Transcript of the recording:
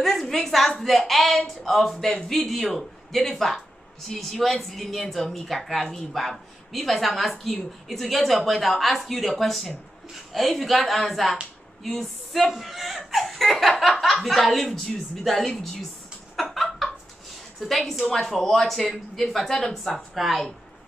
This brings us to the end of the video. Jennifer, she went lenient on me, kakra bi bab. Me, if I'm asking you, it will get to a point I'll ask you the question. And if you can't answer, you sip bitter leaf juice, bitter leaf juice. So thank you so much for watching. Jennifer, tell them to subscribe.